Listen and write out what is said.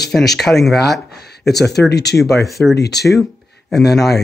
Finished cutting that. It's a 32 by 32, and then I